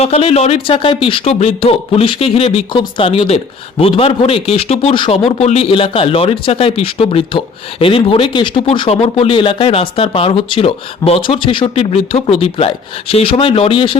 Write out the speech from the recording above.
সকালে লরির চাকায় পিষ্ট বৃদ্ধ, পুলিশকে ঘিরে বিক্ষোভ স্থানীয়দের। বুধবার ভোরে কেষ্টপুর সমরপল্লী এলাকা লরির চাকায় পিষ্ট বৃদ্ধ। এদিন ভোরে কেষ্টপুর সমরপল্লী এলাকায় রাস্তার পার হচ্ছিল বছর 66-র বৃদ্ধ প্রদীপ রায়। সেই সময় লরি এসে